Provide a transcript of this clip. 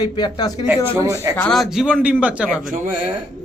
এই পেয়ারটা আজকে নিতে পারবেন, সারা জীবন ডিম বাচ্চা পাবেন। সময়।